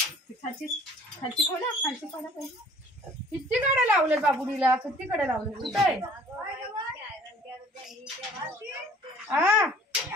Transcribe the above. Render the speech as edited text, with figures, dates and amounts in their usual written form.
खालची खालची खोला, खालची खोला पहिले. किती गाड्या लावल्यात बाबुडीला? किती गाड्या लावल्या? कुठं आहे? हा.